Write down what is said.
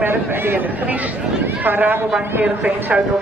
En de heer De Vries van Rabobank Heerenveen Zuidoost.